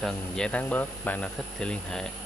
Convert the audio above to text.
Cần giải tán bớt, bạn nào thích thì liên hệ.